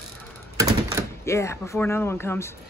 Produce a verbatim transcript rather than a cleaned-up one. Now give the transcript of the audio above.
Yeah, before another one comes.